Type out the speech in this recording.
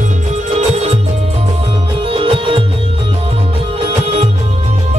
(no speech)